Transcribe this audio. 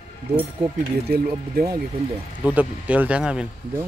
दो कॉपी दिए तेल अब देवांगे कौन दे दूध तेल देंगे अभी।